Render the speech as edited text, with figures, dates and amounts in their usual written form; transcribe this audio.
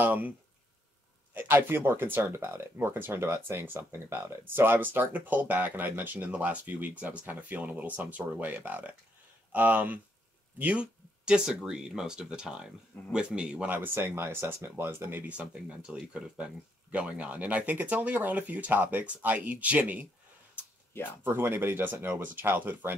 I'd feel more concerned about it, more concerned about saying something about it. So I was starting to pull back, and I'd mentioned in the last few weeks I was kind of feeling a little some sort of way about it. You disagreed most of the time with me when I was saying my assessment was that maybe something mentally could have been going on. And I think it's only around a few topics, i.e. Jimmy. Yeah. For who anybody doesn't know, was a childhood friend.